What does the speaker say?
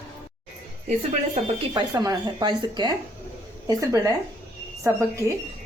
ಹೆಸರುಬೇಳೆ ಸಬ್ಬಕ್ಕಿ ಪಾಯಸಕ್ಕೆ ಹೆಸರುಬೇಳೆ, ಸಬ್ಬಕ್ಕಿ.